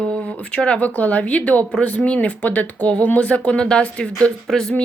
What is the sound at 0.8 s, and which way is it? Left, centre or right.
A woman's voice, left.